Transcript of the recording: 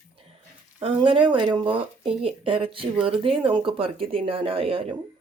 അങ്ങനെ വരുമ്പോൾ ഈ ഇറച്ചി വെറുതെ നമുക്ക് പറക്കി തിന്നാനായാലും.